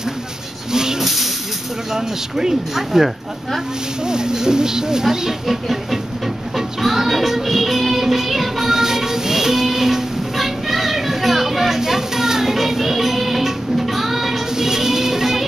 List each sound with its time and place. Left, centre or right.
1.0 s hiss: centre
2.0 s speech: centre
4.0 s speech: right
5.5 s a sound: centre
6.5 s music: centre
8.7 s music: centre